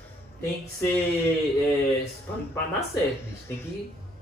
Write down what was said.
Tem que ser. Pra dar certo, bicho. Tem que.